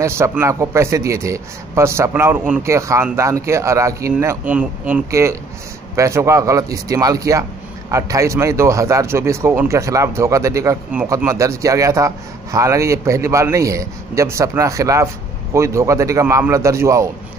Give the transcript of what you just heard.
सपना को पैसे दिए थे, पर सपना और उनके ख़ानदान के अरकान ने उनके पैसों का गलत इस्तेमाल किया। 28 मई 2024 को उनके ख़िलाफ़ धोखाधड़ी का मुकदमा दर्ज किया गया था। हालांकि ये पहली बार नहीं है जब सपना ख़िलाफ़ कोई धोखाधड़ी का मामला दर्ज हुआ हो।